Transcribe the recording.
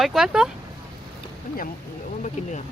Cuánto? มันหยำมันไม่กินเนื้อ